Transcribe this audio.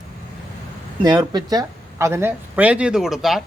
നേർപ്പിച്ച് അതിനെ സ്പ്രേ ചെയ്ത് കൊടുത്താൽ.